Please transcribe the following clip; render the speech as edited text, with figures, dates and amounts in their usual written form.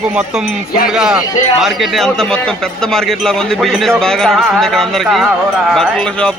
మొత్తం ఫుల్ గా మార్కెట్ అంతా మొత్తం పెద్ద మార్కెట్ లాగా ఉంది. బిజినెస్ బాగా నడుస్తుంది ఇక్కడ అందరికి. బట్టల షాప్.